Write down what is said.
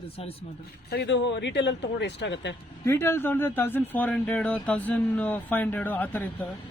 ಸಾರೀಸ್ ಮಾತ್ರ. ಸರ್, ಇದು ರಿಟೇಲ್ ಅಲ್ಲಿ ತಗೊಂಡ್ರೆ ಎಷ್ಟಾಗುತ್ತೆ? ರಿಟೇಲ್ ತಗೊಂಡ್ರೆ 1400, 1500 ಆ ಥರ ಇರ್ತವೆ.